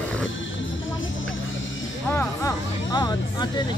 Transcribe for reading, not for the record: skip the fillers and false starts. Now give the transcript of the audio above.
त्यो।